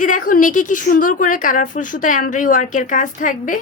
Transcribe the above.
দেখো নেকে কি সুন্দর করে কালারফুল সুতার এমব্রয়ডারি ওয়ার্কের কাজ থাকবে।